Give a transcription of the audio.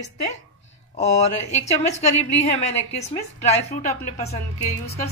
पिस्ते और 1 चम्मच करीब ली है मैंने किशमिश। ड्राई फ्रूट अपने पसंद के यूज़ कर।